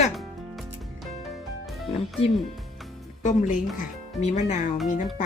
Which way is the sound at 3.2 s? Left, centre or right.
Left.